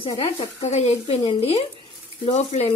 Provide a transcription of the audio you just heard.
సరే, చక్కగా ఏగిపోయినాయండి. లో ఫ్లేమ్.